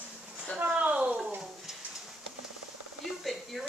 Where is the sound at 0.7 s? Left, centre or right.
Right.